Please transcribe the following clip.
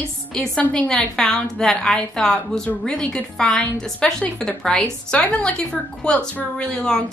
This is something that I found that I thought was a really good find, especially for the price. So I've been looking for quilts for a really long